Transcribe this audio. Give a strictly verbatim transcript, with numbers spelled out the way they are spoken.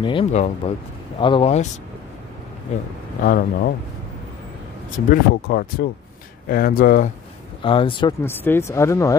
Name though, but otherwise, yeah, I don't know. It's a beautiful car too. And uh, uh, in certain states, I don't know.